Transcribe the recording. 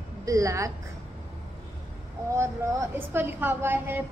Black और इस पर लिखा हुआ है।